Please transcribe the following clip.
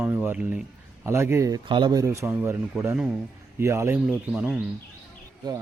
వారిని, అలాగే కాలభైరవ స్వామి వారిని కూడాను ఈ ఆలయంలోకి మనం.